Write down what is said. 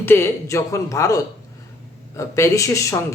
যখন ভারত প্যারিসের সঙ্গে।